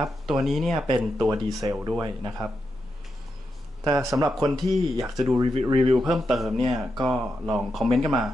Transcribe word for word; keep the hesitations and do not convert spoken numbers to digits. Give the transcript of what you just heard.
ครับตัวนี้เนี่ยเป็นตัวดีเซลด้วยนะครับ แต่สำหรับคนที่อยากจะดูรีวิวเพิ่มเติมเนี่ยก็ลองคอมเมนต์กันมา